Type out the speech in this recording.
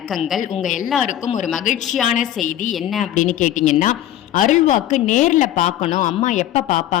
வணக்கங்கள். உங்க எல்லாருக்கும் ஒரு மகிழ்ச்சியான செய்தி என்ன அப்படின்னு கேட்டிங்கன்னா, அருள்வாக்கு நேர்ல பார்க்கணும், அம்மா எப்ப பார்ப்பாங்க?